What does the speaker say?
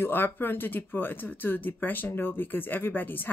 You are prone to depression though, because everybody's